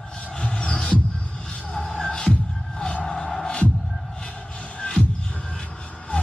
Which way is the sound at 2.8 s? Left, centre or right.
Left.